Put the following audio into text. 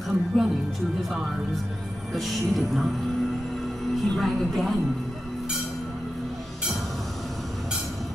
Come running to his arms, but she did not. He rang again.